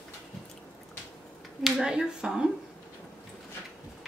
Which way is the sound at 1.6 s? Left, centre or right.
Centre.